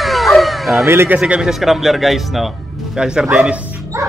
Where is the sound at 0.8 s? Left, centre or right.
Right.